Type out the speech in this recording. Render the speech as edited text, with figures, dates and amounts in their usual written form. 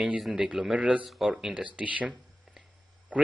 Changes in the glomerulus or interstitium.